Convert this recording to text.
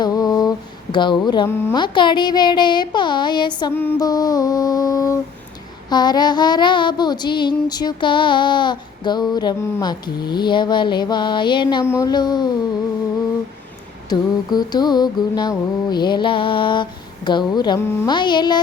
గౌరమ్మ కడివెడే పాయసంబు హరహర భుజించుక గౌరమ్మ కీయవలె వాయనములు. తూగు తూగున ఊయలా గౌరమ్మ ఎల.